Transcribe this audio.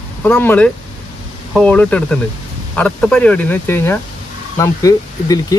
അപ്പോൾ നമ്മൾ ഹോൾ ഇട്ടെടുത്തിട്ടുണ്ട്. അടുത്ത പരിപാടി എന്ന് വെച്ച് കഴിഞ്ഞാൽ നമുക്ക് ഇതിലേക്ക്